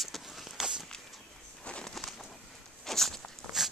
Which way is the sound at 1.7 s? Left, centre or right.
Centre.